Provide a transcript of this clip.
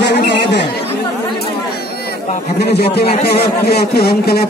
না দেয়। আপুনি যত মাথা কি আছে। খেলা।